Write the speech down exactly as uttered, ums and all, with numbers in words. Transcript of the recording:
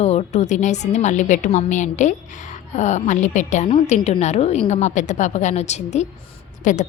Two తినేసింది. మళ్ళీ పెట్టు మమ్మీ అంటే మళ్ళీ పెట్టాను, తింటున్నారు. ఇంకా మా పెద్ద పాప కానీ వచ్చింది. పెద్ద.